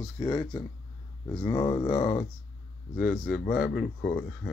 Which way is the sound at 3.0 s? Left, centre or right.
Left.